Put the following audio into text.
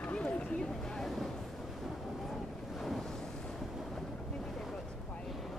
He was teasing us. Maybe their boat's quieter.